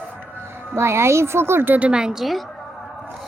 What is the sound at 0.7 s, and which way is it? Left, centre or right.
Speech, right.